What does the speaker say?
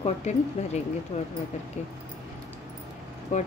Cotton भरेंगे थोड़ा थोड़ा करके।